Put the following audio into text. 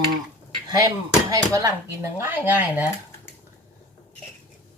ให้ฝรั่งกินนะง่ายๆนะ